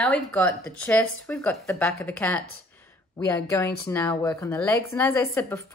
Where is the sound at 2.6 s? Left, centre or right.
Centre.